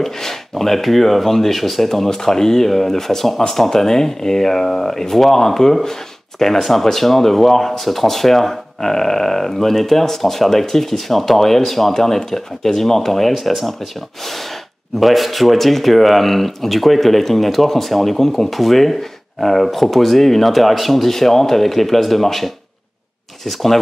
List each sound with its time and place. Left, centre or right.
0.0 s speech: centre
15.0 s speech: centre